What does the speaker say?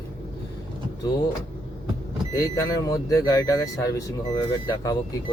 তো এইখানের মধ্যে গাড়িটাকে সার্ভিসিং হবে। এবার দেখাবো কি।